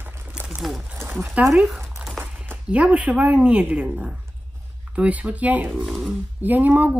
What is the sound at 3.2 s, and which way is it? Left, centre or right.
Speech, centre.